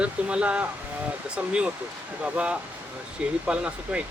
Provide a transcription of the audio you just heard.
जर तुम्हाला जसं मी होतो की बाबा शेळीपालन असो किंवा.